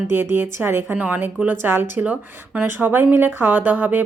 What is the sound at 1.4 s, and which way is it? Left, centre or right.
Speech, right.